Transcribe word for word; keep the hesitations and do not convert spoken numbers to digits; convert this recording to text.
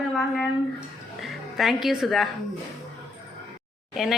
வாங்க. Thank you Sudha. என்ன?